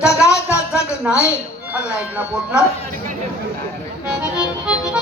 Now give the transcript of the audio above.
जगाचा जग नाही खलनायक ना पोटना.